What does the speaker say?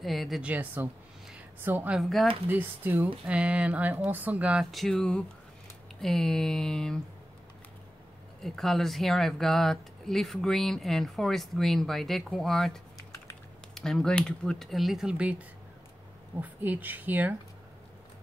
The gesso. So I've got these two, and I also got two colors here. I've got leaf green and forest green by DecoArt. I'm going to put a little bit of each here.